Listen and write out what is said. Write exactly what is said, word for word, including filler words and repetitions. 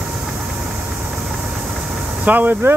Cały był?